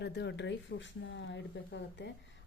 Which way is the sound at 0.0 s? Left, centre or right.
Left.